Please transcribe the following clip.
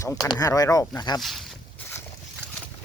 2,500 รอบนะครับ